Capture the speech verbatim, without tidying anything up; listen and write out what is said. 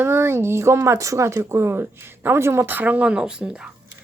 이것만 추가됐고요. 나머지 뭐 다른 건 없습니다.